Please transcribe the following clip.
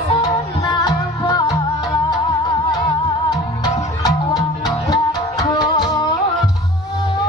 (no speech)